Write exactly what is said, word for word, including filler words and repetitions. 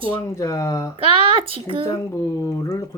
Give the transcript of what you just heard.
왕자 가 지금 신짱부를.